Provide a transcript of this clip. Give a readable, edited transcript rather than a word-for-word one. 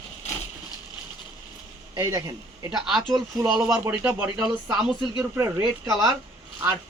এই দেখেন, এটা আঁচল, ফুল অল ওভার বডিটা। বডিটা হলো সামু সিল্কের উপরে রেড কালার আর।